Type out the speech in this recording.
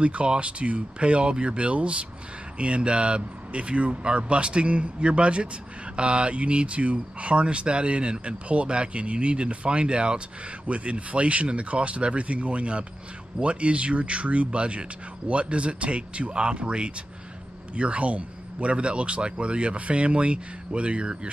Cost to pay all of your bills. And if you are busting your budget, you need to harness that in and pull it back in. You need to find out, with inflation and the cost of everything going up, what is your true budget? What does it take to operate your home? Whatever that looks like, whether you have a family, whether you're